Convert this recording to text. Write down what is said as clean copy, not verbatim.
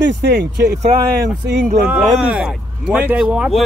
Everything, France, England, everything. What they want.